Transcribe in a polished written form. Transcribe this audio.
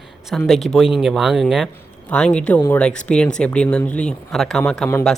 சந்தைக்கு போய் நீங்கள் வாங்குங்க. வாங்கிட்டு உங்களோட எக்ஸ்பீரியன்ஸ் எப்படி இருந்ததுன்னு சொல்லி மறக்காமல் கமெண்ட் பாக்ஸ்.